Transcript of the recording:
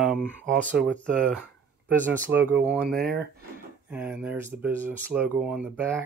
Also with the business logo on there, and there's the business logo on the back.